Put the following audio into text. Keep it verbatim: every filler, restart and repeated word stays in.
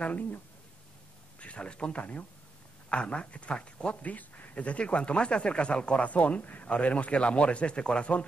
Al niño. Si sale espontáneo, ama et fac quod vis. Es decir, cuanto más te acercas al corazón, ahora veremos que el amor es este corazón.